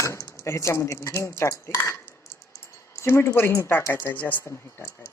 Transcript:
आता ह्याच्यामध्ये मी हिंग टाकते. चिमूटभर हिंग टाकायचं आहे, जास्त नाही टाकायचं.